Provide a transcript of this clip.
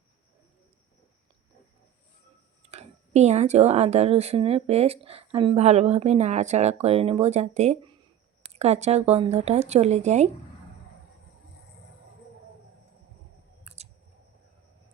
পেঁয়াজ ও আদা রসুনের পেস্ট আমি ভালোভাবে নাড়াচাড়া করে নেব যাতে কাঁচা গন্ধটা চলে যায়।